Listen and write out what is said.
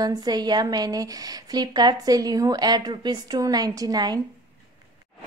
से या मैंने फ्लिपकार्ट से ली हूँ एट ₹299।